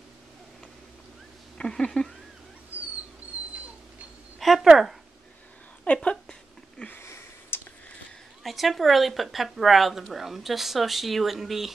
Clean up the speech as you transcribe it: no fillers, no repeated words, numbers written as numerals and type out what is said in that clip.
Pepper! I temporarily put Pepper out of the room just so she wouldn't be.